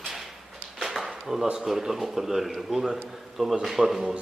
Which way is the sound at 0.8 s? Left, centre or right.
Centre.